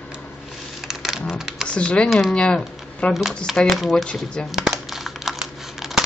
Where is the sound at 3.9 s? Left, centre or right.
Centre.